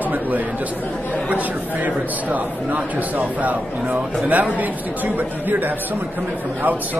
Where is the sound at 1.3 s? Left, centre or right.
Right.